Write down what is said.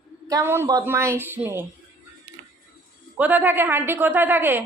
কেমন বদমাইশ মেয়ে। কোথায় থাকে হাড্ডি, কোথায় থাকে?